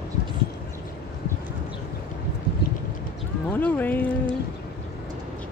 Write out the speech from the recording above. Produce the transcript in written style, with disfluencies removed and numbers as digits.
Monorail.